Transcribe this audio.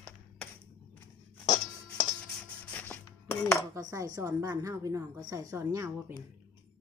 นี่ข้อยก็ใส่ซ้อนบ้านเฮาพี่น้อง ก็ใส่ซ้อนยาวบ่เป็น